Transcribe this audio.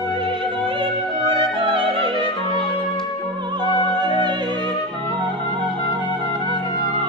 (no speech)